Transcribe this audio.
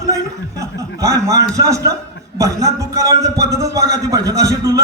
नाही. काय माणसं असतात भजनात बुक्का लावण्याची पद्धतच बघा ती भजन अशी डुल.